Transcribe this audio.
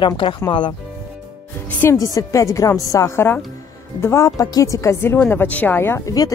Грамм крахмала, 75 грамм сахара, 2 пакетика зеленого чая,